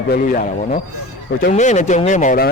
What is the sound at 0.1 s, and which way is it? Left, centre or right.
Speech, centre.